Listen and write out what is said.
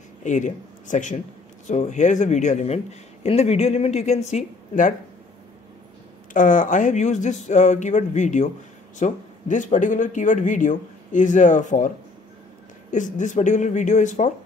area section. So here is the video element. In the video element you can see that I have used this keyword video. So this particular keyword video is for